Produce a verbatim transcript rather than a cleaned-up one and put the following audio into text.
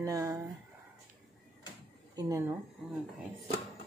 Na inano, mga guys.